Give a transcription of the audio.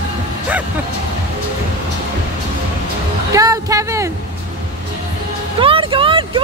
Go, Kevin! Go on, go on, go